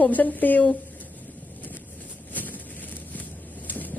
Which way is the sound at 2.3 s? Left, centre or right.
Left.